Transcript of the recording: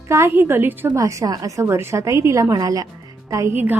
काय ही गलिच्छ भाषा, असं वर्षाताई तिला म्हणाल्या. ताई, ही.